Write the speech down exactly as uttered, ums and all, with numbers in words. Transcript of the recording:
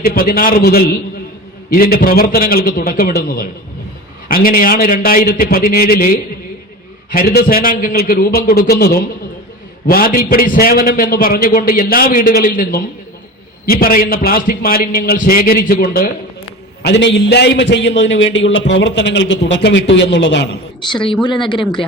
പതിനാറ് മുതൽ ഇതിന്റെ പ്രവർത്തനങ്ങൾക്ക് തുടക്കമിടുന്നത്. അങ്ങനെയാണ് രണ്ടായിരത്തി പതിനേഴില് ഹരിതസേനാംഗങ്ങൾക്ക് രൂപം കൊടുക്കുന്നതും വാതിൽപ്പടി സേവനം എന്ന് പറഞ്ഞുകൊണ്ട് എല്ലാ വീടുകളിൽ നിന്നും ഈ പറയുന്ന പ്ലാസ്റ്റിക് മാലിന്യങ്ങൾ ശേഖരിച്ചുകൊണ്ട് അതിനെ ഇല്ലായ്മ ചെയ്യുന്നതിന് വേണ്ടിയുള്ള പ്രവർത്തനങ്ങൾക്ക് തുടക്കമിട്ടു എന്നുള്ളതാണ്. ശ്രീമൂലനഗരം.